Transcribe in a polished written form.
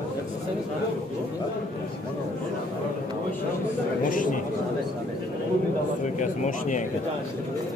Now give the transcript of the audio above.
Мощный. Стойкасы мощный экен.